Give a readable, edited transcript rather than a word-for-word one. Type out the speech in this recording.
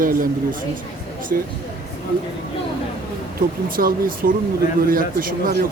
Değerlendiriyorsunuz? İşte bu toplumsal bir sorun mudur böyle yaklaşımlar yoksa?